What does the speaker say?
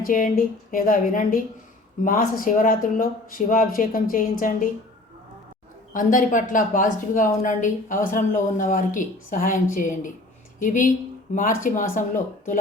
చేయండి లేదా వినండి. మాస శివరాత్రుల్లో శివాభిషేకం చేయించండి. అందరి పట్ల పాజిటివ్గా ఉండండి. అవసరంలో ఉన్న వారికి సహాయం చేయండి. ఇవి మార్చి మాసంలో తుల.